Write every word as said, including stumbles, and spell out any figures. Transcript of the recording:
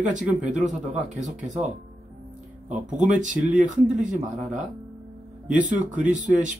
그러니까 지금 베드로 사도가 계속해서 어, 복음의 진리에 흔들리지 말아라. 예수 그리스도의.